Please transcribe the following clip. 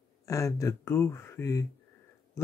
And the goofy.